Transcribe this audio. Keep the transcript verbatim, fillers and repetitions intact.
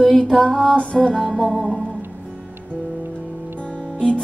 いた空も。いつ。